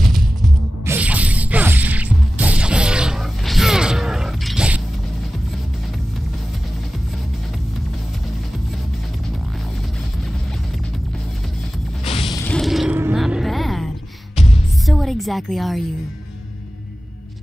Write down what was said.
Not bad. So what exactly are you?